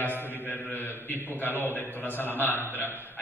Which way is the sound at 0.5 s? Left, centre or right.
Left.